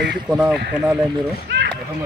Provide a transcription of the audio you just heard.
ఇది కొనాలి మీరు.